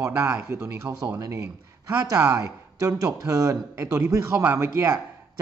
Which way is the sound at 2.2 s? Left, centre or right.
Right.